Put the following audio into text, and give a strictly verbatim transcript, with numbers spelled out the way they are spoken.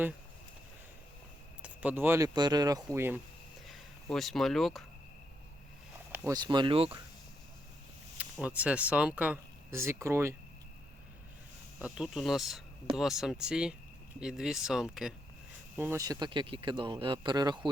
В підвалі перерахуємо. Ось мальок. Ось мальок. Оце самка з ікрою. А тут у нас два самці і дві самки. Ну, наче так, як і кидав. Я перерахую.